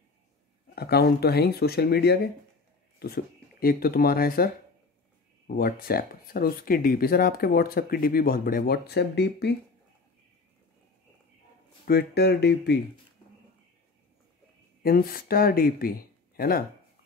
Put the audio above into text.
Account तो है ही social media के, तो एक तो तुम्हारा है sir WhatsApp, sir उसकी डीपी, सर आपके व्हाट्सएप की डीपी बहुत बढ़िया, WhatsApp DP, Twitter DP, Insta DP, है ना।